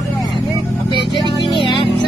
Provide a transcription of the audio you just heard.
Oke, jadi gini ya.